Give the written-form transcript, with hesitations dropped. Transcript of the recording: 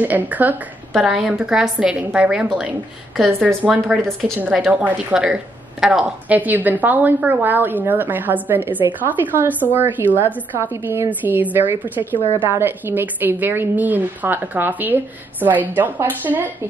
And cook, but I am procrastinating by rambling because there's one part of this kitchen that I don't want to declutter at all. If you've been following for a while, you know that my husband is a coffee connoisseur. He loves his coffee beans. He's very particular about it. He makes a very mean pot of coffee, so I don't question it.